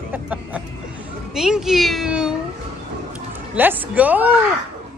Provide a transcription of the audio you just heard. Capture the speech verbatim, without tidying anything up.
Thank you. Let's go.